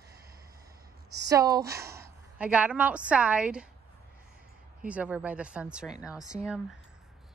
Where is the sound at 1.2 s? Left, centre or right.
Centre.